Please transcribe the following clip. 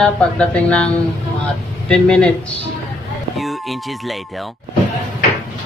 Pagdating ng mga 10 minutes. Few inches later.